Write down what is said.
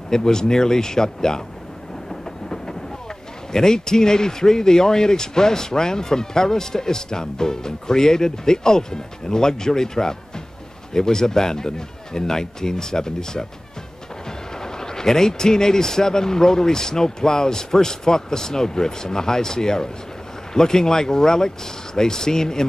It was nearly shut down. In 1883, the Orient Express ran from Paris to Istanbul and created the ultimate in luxury travel. It was abandoned in 1977. In 1887, rotary snowplows first fought the snowdrifts in the high Sierras. Looking like relics, they seem